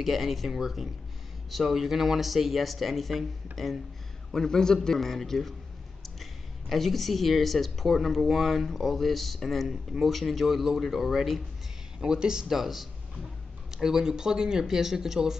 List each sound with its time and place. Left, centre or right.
0.0 s speech: centre
4.3 s a man's voice: centre
6.7 s speech: centre
12.0 s speech: centre